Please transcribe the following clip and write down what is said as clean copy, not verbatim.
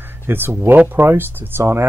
It's well priced. It's on